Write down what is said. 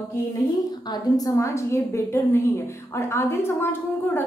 कि नहीं, आदिम समाज ये बेटर नहीं है। और आदिम समाज को उनको